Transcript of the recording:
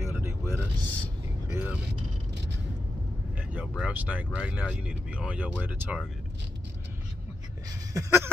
Community with us. You feel me? If your breath stank right now, you need to be on your way to Target.